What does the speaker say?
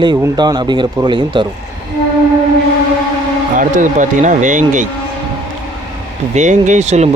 உண்டான் அப்படிங்கிற பொருளையும் தரும். அடுத்தது பார்த்திங்கன்னா வேங்கை. வேங்கை சொல்லும்.